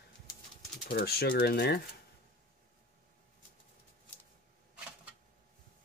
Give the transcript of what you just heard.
Put our sugar in there.